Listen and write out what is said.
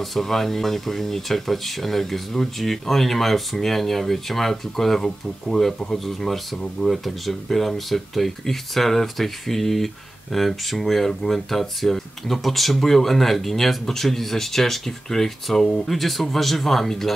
Zaawansowani, oni powinni czerpać energię z ludzi. Oni nie mają sumienia, wiecie, mają tylko lewą półkulę, pochodzą z Marsa w ogóle, także wybieramy sobie tutaj ich cele w tej chwili. Przyjmuję argumentację. No potrzebują energii, nie? Zboczyli ze ścieżki, w której chcą. Ludzie są warzywami dla